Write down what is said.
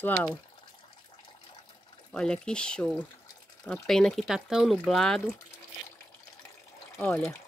Pessoal, olha que show. Uma pena que tá tão nublado. Olha.